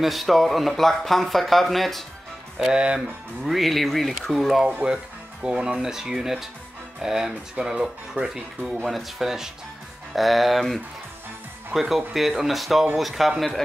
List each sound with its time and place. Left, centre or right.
0.0 s speech: centre
2.6 s speech: centre
3.4 s speech: centre
4.8 s speech: centre